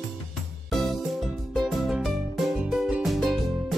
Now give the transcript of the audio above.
(no speech)